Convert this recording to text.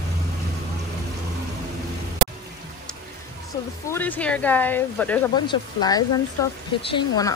So the food is here, guys, but there's a bunch of flies and stuff pitching. Well, not